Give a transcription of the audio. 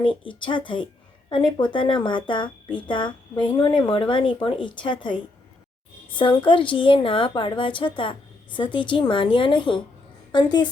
ઈચ્છા થઈ અને પોતાના માતા, પિતા, બહેનોને મળવાની પણ ઈચ્છા થઈ. શંકરજીએ ના પાડવા છતાં સતીજી માન્યા નહીં. અંતે.